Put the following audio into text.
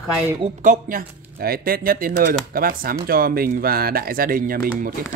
Khay úp cốc nhá. Đấy, Tết nhất đến nơi rồi, các bác sắm cho mình và đại gia đình nhà mình một cái.